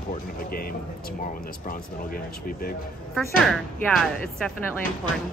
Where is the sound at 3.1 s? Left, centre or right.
Centre.